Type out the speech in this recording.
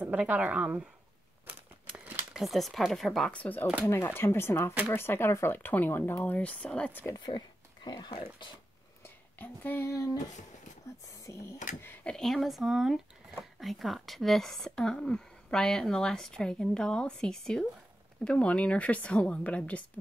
But I got her, because this part of her box was open, I got 10% off of her, so I got her for like $21, so that's good for Kaya Heart. And then, let's see, at Amazon, I got this Raya and the Last Dragon doll, Sisu. I've been wanting her for so long, but I've just been